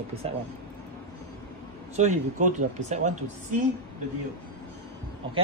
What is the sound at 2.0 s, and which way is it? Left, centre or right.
Speech, centre.